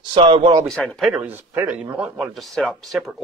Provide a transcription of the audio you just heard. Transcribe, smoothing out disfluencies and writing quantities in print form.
So what I'll be saying to Peter is, Peter, you might want to just set up separate